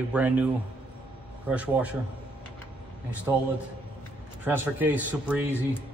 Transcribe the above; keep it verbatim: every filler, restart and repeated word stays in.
Brand new pressure washer. Install it. Transfer case, super easy.